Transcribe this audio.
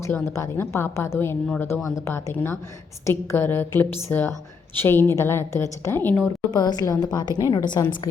வந்து பார்த்திங்கன்னா பாப்பாதும் என்னோடதும் வந்து பார்த்திங்கன்னா sticker, clips, chain இதெல்லாம் எடுத்து வச்சுட்டேன். இன்னொரு பர்ஸில் வந்து பார்த்திங்கன்னா என்னோடய சன்ஸ்க்ரீன்.